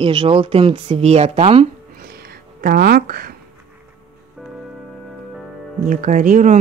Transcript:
И желтым цветом. Так, декорируем.